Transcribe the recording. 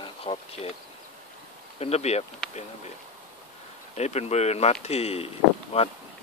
ขอบเขต เป็นระเบียบเป็นระเบียบ อันนี้เป็นบริเวณวัดที่วัด